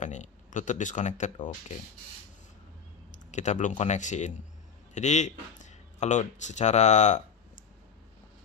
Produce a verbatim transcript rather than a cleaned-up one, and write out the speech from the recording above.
Nih? Bluetooth disconnected. Oke. Kita belum koneksiin. Jadi kalau secara